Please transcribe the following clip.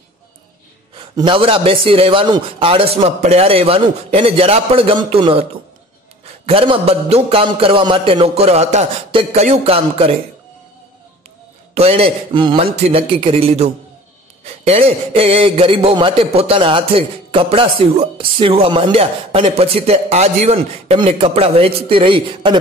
નવરા બેસી રહેવાનું, આળસમાં પડ્યા રહેવાનું એને જરા પણ ગમતું ન હતું. ઘરમાં બધું કામ કરવા માટે નોકરો હતા, તે કયું કામ કરે? તો એણે મનથી નક્કી કરી લીધું. એણે એ ગરીબો માટે પોતાના હાથે કપડાં સીવવા માંડ્યા અને પછી તે આજીવન એમને કપડાં વેચતી રહી અને